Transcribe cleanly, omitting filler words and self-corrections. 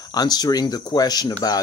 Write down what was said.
Answering the question about